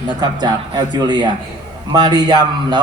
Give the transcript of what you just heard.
นะครับจากแอลจีเรีย มาริยัมนะ